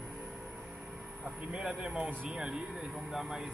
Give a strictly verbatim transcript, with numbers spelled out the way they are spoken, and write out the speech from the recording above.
A primeira demãozinha ali, daí vamos dar mais.